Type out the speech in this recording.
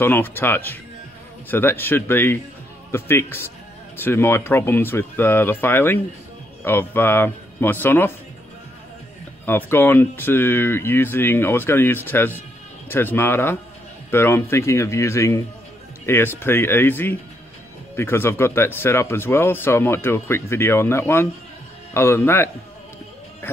Sonoff Touch. So that should be the fix to my problems with the failing of my Sonoff. I've gone to using, I was going to use Tasmota, but I'm thinking of using ESPEasy because I've got that set up as well, so I might do a quick video on that one. Other than that,